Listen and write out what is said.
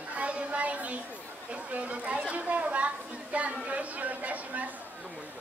入る前に SL 大樹号は一旦停止をいたします。